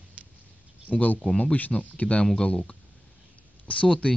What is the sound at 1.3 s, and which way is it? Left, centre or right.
Speech, left.